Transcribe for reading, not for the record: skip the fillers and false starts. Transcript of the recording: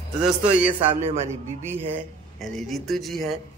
तो दोस्तों ये सामने हमारी बीबी है, यानी रितु जी है।